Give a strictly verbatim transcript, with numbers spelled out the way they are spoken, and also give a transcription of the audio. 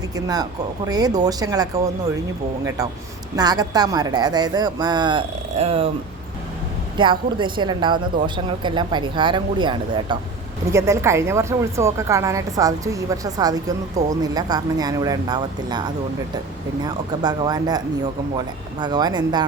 ഇരിക്കുന്ന കുറേ ദോഷങ്ങളൊക്കെ ഒന്ന് ഒഴിഞ്ഞു പോകും കേട്ടോ. നാഗത്താമാരുടെ, അതായത് രാഹുർ ദശയിലുണ്ടാകുന്ന ദോഷങ്ങൾക്കെല്ലാം പരിഹാരം കൂടിയാണിത് കേട്ടോ. എനിക്കെന്തായാലും കഴിഞ്ഞ വർഷം ഉത്സവമൊക്കെ കാണാനായിട്ട് സാധിച്ചു. ഈ വർഷം സാധിക്കുമെന്ന് തോന്നുന്നില്ല, കാരണം ഞാനിവിടെ ഉണ്ടാവത്തില്ല. അതുകൊണ്ടിട്ട് പിന്നെ ഒക്കെ ഭഗവാന്റെ നിയോഗം പോലെ, ഭഗവാൻ എന്താണ്.